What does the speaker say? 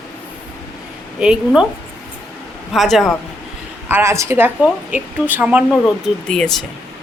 এইগুলো ভাজা হবে। আর আজকে দেখো একটু সামান্য রোদ্দুর দিয়েছে।